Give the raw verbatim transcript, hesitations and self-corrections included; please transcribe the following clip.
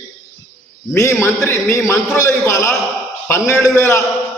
మీ మంత్రి మీ మంత్రులు ఇవాళ పన్నెండు వేల.